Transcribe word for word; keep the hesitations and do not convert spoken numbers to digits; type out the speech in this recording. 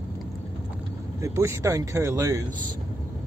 The bush stone curlews.